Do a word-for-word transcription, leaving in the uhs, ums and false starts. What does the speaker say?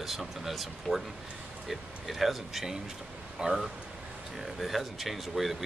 As something that's important. It, it hasn't changed our, yeah, it hasn't changed the way that we.